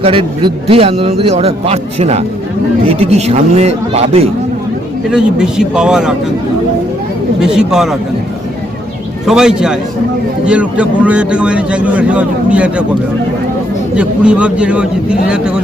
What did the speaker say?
সরকারের বিরুদ্ধেই আন্দোলন করে অর্ডার পাচ্ছে না, এটা কি সামনে পাবে? এটা হচ্ছে বেশি পাওয়ার আকাঙ্ক্ষা, বেশি পাওয়ার আকাঙ্ক্ষা। সবাই চায় যে লোকটা 15,000 টাকা মাইনে চাকরি করে, সে ভাবছে 20,000 টাকা কবে হবে, যে 20 ভাবছে, সে ভাবছে 30,000 টাকা।